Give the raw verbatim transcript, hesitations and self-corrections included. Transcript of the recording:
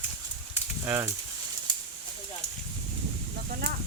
Ayan. Nakana.